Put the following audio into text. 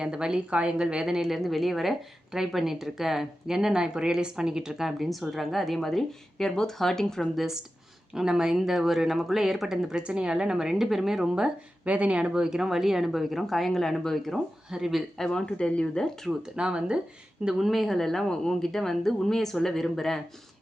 அந்த வலி, காயங்கள், வேதனையிலேருந்து வெளியே வர ட்ரை பண்ணிகிட்ருக்கேன். என்ன நான் இப்போ ரியலைஸ் பண்ணிக்கிட்டு இருக்கேன் அப்படின்னு சொல்கிறாங்க. அதே மாதிரி we are both hurting from this. நம்ம இந்த ஒரு நமக்குள்ளே ஏற்பட்ட இந்த பிரச்சனையால் நம்ம ரெண்டு பேருமே ரொம்ப வேதனை அனுபவிக்கிறோம், வலி அனுபவிக்கிறோம், காயங்களை அனுபவிக்கிறோம். Reveal, I want to tell you the truth. நான் வந்து இந்த உண்மைகள் எல்லாம் உன்கிட்ட வந்து உண்மையை சொல்ல விரும்புகிறேன்.